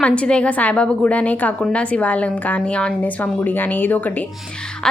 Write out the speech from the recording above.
మంచిదేగా సాయిబాబా గుడి అనే కాకుండా శివాలయం కానీ ఆంజనేయ స్వామి గుడి కానీ ఏదో ఒకటి.